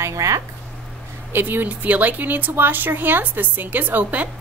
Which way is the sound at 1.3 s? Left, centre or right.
Right.